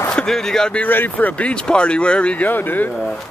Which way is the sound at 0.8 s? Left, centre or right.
Left.